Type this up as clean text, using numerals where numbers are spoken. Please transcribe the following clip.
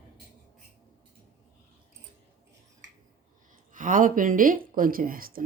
ఆవపిండి కొంచెం వేస్తున్నాను.